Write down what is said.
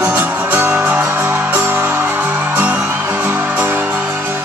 (no speech)